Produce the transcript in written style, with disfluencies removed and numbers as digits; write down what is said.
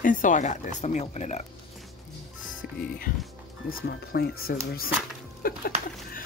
And so I got this. Let me open it up. Let's see. This is my plant scissors.